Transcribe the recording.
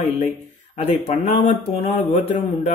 இல்லை. அதை பண்ணாமற் போனால் உபத்திரவம்.